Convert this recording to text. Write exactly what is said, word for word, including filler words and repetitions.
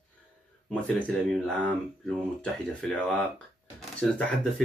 ممثلة الأمين العام للأمم المتحدة في العراق. سنتحدث.